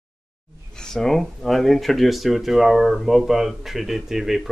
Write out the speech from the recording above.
So, I'll introduce you to our mobile 3D TV.